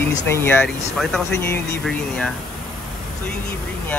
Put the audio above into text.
Linis na yung Yaris. Pakita ko sa inyo yung livery niya. So yung livery niya,